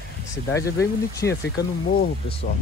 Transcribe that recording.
A cidade é bem bonitinha, fica no morro, pessoal.